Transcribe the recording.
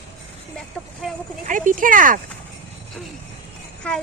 ব্যাগটা কোথায় রাখবো? আরে পিঠে রাখ।